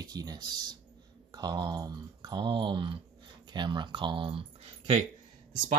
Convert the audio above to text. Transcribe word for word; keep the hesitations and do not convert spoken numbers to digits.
Shakiness. Calm, calm, camera, calm. Okay, the spider.